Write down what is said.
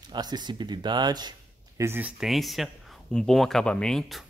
Acessibilidade, resistência, um bom acabamento.